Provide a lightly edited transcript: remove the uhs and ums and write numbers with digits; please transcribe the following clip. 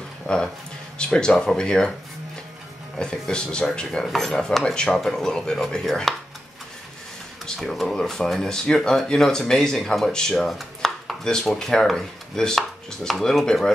Sprigs off over here. I think this is actually going to be enough. I might chop it a little bit over here. Just give it a little bit of fineness. You know, it's amazing how much this will carry. This, just this little bit right.